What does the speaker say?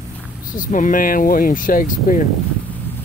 This is my man, William Shakespeare.